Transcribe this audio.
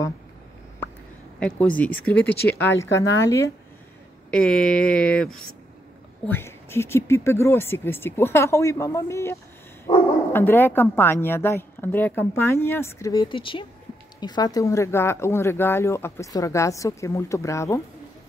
È così, iscriveteci al canale e... Oi, che pipe grossi questi qua, oh, mamma mia! Andrea Campagna, dai, Andrea Campagna, scriveteci e fate un regalo a questo ragazzo che è molto bravo.